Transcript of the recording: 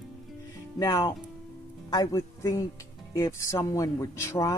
Now, I would think if someone would try